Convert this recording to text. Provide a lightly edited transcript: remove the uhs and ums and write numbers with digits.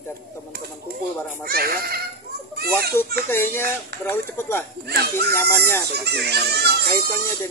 Teman-teman kumpul bareng sama saya, waktu itu kayaknya berlalu cepet lah, saking nyamannya begitu. Nah, kaitannya.